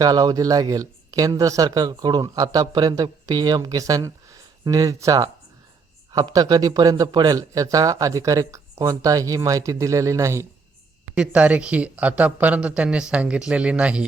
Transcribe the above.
कालावधी लागेल. केंद्र सरकारकडून आतापर्यंत PM किसान निधीचा हप्ता कधीपर्यंत पडेल याचा अधिकारिक कोणताही माहिती दिलेली नाही. ती तारीख ही आतापर्यंत त्यांनी सांगितलेली नाही.